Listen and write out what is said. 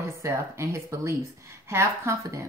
Himself and his beliefs. Have confidence.